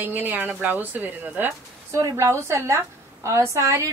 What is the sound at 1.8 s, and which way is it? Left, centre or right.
A woman's voice, right.